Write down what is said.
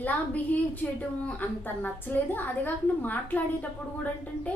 ఇలా బిహేవ్ చేయటం అంత నచ్చలేదు. అదే కాకుండా మాట్లాడేటప్పుడు కూడా ఏంటంటే